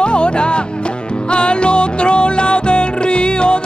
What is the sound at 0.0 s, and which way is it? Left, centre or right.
Music, left.